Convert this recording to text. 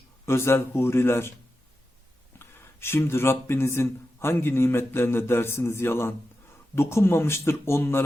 özel huriler. Şimdi Rabbinizin hangi nimetlerine dersiniz yalan? Dokunmamıştır onlara.